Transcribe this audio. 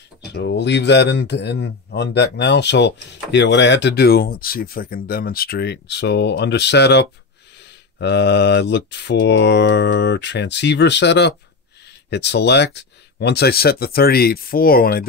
So we'll leave that in on deck now. So here, what I had to do, let's see if I can demonstrate. So under setup, I looked for transceiver setup, hit select. Once I set the 38.4, when I